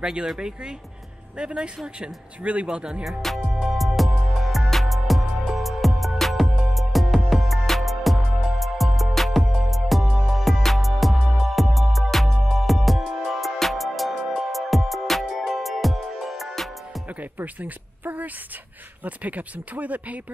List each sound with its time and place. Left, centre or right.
0.0 s speech: centre
3.0 s music: centre
17.2 s a sound: right
19.0 s speech: right